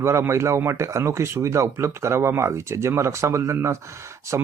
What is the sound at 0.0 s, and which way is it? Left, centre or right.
Speech, right.